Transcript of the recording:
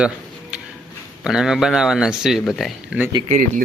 પણ અમે બનાવવાના છીએ બધા, નક્કી કરી જ.